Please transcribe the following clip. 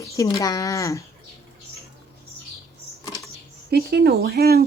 จินดา พริกขี้หนูแห้ง